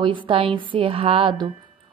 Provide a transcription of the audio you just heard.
Está encerrado.